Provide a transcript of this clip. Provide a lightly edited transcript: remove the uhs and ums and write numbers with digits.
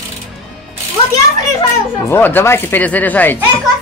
Вот я заряжаю уже. Вот, давайте перезаряжайте.